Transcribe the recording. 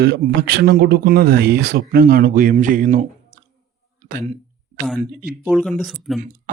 ഭക്ഷണം കൊടുക്കുന്നതായി സ്വപ്നം കാണുകയും ചെയ്യുന്നു. താൻ ഇപ്പോൾ കണ്ട സ്വപ്നം.